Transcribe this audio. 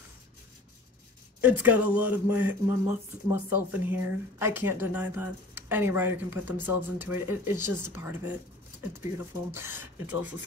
It's got a lot of myself in here. I can't deny that. Any writer can put themselves into it. It's just a part of it. It's beautiful. It's also